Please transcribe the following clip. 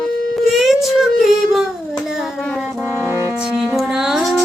কিছু কি বলার ছিল না।